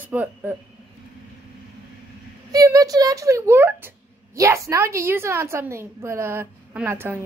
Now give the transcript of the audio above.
But, the invention actually worked? Yes, now I can use it on something, but, I'm not telling you.